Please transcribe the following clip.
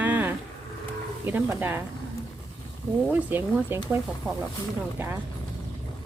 กินน้ำปลาดา โอ้ยเสียงงัวเสียงควายขอกๆหรอกพี่น้องจ้า